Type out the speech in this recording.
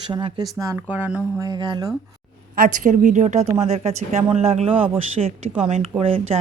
সোনাকে স্নান করানো হয়ে গেল। আজকের ভিডিওটা তোমাদের কাছে কেমন লাগলো অবশ্যই একটি কমেন্ট করে।